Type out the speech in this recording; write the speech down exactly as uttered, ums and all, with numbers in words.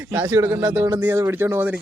കാശ് കൊടുക്കണ്ടാത്തതുകൊണ്ട് നീ അത് പിടിച്ചോണ്ട് പോകുന്ന.